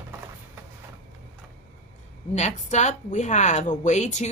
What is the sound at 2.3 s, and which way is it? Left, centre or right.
A woman's voice, left.